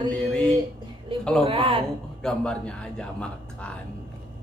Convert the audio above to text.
Sendiri kalau mau gambarnya aja makan.